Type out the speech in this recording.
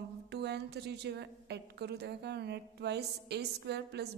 Two and three जेव्हा add करू, तेव्हा काय होणार? Twice a square plus.